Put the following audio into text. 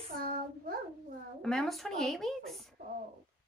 Am I almost 28 weeks?